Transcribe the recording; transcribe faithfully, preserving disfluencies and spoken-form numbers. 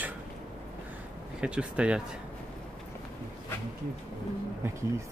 Не хочу стоять. На київську.